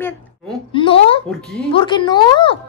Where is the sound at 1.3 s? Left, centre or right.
Centre.